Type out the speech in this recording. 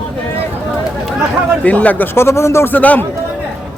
3 লাখ 10। কত পর্যন্ত উঠছে দাম?